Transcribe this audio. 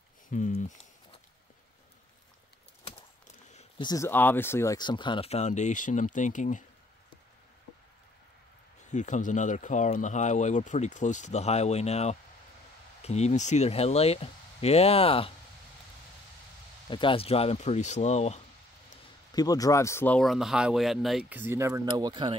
This is obviously like some kind of foundation, I'm thinking. Here comes another car on the highway. We're pretty close to the highway now. Can you even see their headlight? Yeah. That guy's driving pretty slow. People drive slower on the highway at night because you never know what kind of